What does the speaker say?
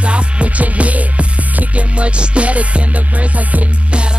Off with your head. Kicking much static and the birds are getting fatter.